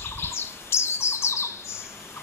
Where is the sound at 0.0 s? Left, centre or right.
Left.